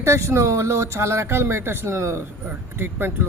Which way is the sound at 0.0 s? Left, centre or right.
Right.